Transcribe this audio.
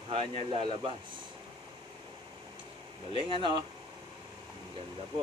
Niya lalabas. Galing ano? Ang ganda po.